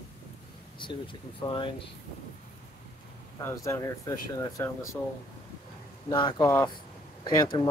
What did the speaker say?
See what you can find. I was down here fishing. I found this old knockoff Panther